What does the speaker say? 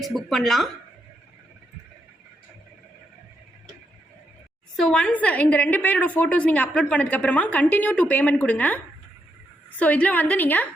Book பண்ணலாம். So once இந்த ரெண்டு பேரோட ஃபோட்டோஸ் நீங்கள் அப்லோட் பண்ணதுக்கப்புறமா continue to payment கொடுங்க. ஸோ இதில் வந்து நீங்கள்